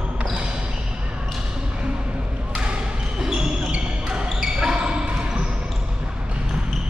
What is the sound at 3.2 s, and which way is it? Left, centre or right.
Basketball bounce, centre.